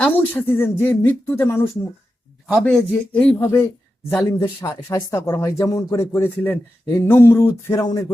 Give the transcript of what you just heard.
এমন শাস্তি দেন যে মৃত্যুতে মানুষ ভাবে যে এইভাবে জালিমদের শায়েস্তা করা হয়, যেমন করে করেছিলেন এই নমরুদ ফেরাউনের।